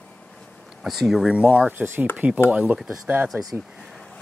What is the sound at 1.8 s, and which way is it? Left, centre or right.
Speech, right.